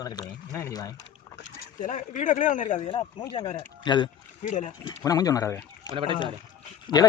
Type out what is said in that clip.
ஏன்னா video clear இருக்காது. ஏன்னா மூஞ்சி அங்கார. அது வீடியோல. உன மூஞ்சி ஒன்று வராது. இலை.